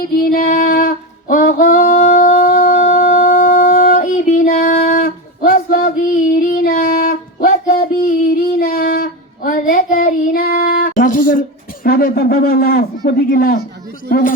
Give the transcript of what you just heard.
شاهدنا وغائبنا وصغيرنا وكبيرنا وذكرنا। মাহফুজের কাঁধে তার বাবার লাশ, প্রতীকী লাশ।